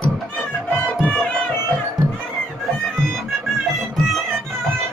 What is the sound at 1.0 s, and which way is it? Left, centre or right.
Music, left.